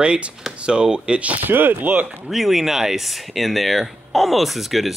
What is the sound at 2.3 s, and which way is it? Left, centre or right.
Speech, centre.